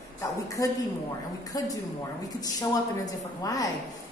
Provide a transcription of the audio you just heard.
That we could be more and we could do more and we could show up in a different way.